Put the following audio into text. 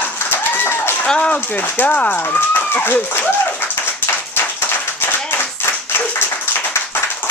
Oh, good God. Yes.